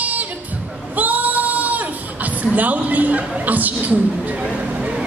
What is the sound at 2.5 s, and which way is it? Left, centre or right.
A man's voice, right.